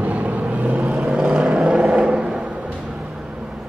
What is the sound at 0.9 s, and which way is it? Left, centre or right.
Vehicle, right.